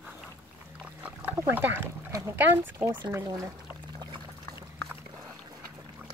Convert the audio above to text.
Guck mal da, eine ganz große Melone.